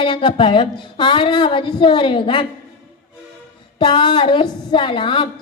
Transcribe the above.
வழங்கப்படும். ஆறாவது சொர்க்கம் தாருஸ்ஸலாம்.